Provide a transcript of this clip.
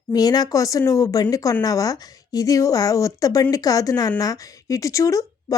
మీనా కోసం నువ్వు బండి కొన్నావా? ఇది ఉత్త బండి కాదు నాన్న, ఇటు చూడు.